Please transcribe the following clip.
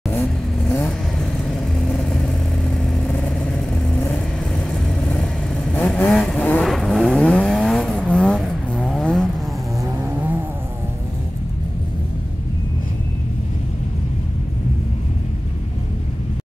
(no speech)